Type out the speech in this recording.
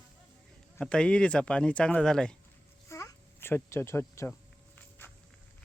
आता विहिरीचा पाणी चांगला झालाय, स्वच्छ स्वच्छ.